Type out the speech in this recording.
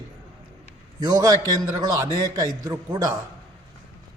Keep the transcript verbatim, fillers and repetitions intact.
ಯೋಗ ಕೇಂದ್ರಗಳು ಅನೇಕ ಇದ್ದರೂ ಕೂಡ.